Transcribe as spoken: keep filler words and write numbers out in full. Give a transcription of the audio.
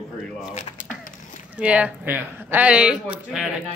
Pretty low. Yeah. Yeah. Eddie. Paddock.